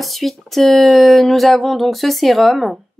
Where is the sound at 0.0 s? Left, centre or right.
Centre.